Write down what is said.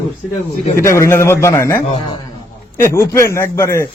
চিটাগুড় ইংরেজি মদ বানায় না? উপেন একবারে।